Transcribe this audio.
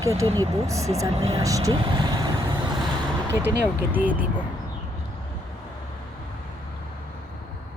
কেটে নিব, সিজার নিয়ে আসছি, কেটে নিয়ে ওকে দিয়ে দিব।